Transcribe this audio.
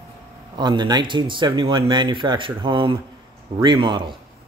On the 1971 manufactured home remodel.